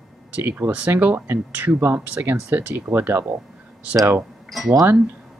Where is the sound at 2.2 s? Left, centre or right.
Right.